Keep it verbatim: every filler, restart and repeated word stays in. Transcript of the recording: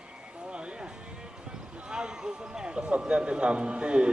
สำหรับญาติธรรมที่